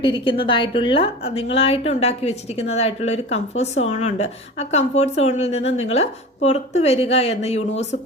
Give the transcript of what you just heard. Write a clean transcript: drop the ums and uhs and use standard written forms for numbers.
ഇരിക്കുന്നതായിട്ടുള്ള, നിങ്ങളായിട്ട് ഉണ്ടാക്കി വെച്ചിരിക്കുന്നതായിട്ടുള്ള ഒരു കംഫർട്ട് സോണുണ്ട്. ആ കംഫർട്ട് സോണിൽ നിന്ന് നിങ്ങൾ പുറത്തു വരിക എന്ന് യൂണിവേഴ്സ്.